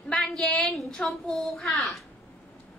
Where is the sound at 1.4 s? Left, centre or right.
Centre.